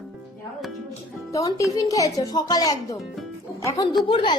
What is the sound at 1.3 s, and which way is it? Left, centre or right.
A woman's voice, centre.